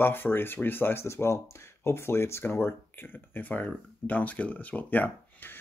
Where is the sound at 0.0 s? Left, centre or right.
Left.